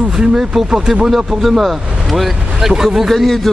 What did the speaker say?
Vous filmez pour porter bonheur pour demain. Oui. Pour que vous gagnez.